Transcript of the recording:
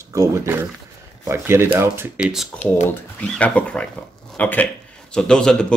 Go over there. If I get it out, it's called the Apocrypha. Okay, so those are the books.